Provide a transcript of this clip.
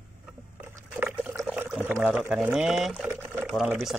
Untuk melarutkan ini kurang lebih